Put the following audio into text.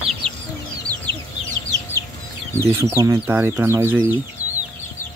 Deixa um comentário aí pra nós aí.